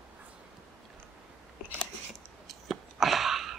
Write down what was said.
Ah.